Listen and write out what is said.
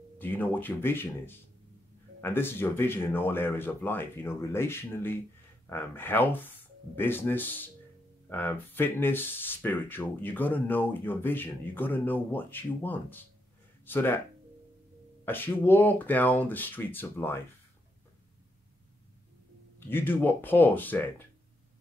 Do you know what your vision is? And this is your vision in all areas of life, relationally, health, business, fitness, spiritual. You got to know your vision. You got to know what you want so that as you walk down the streets of life, you do what Paul said.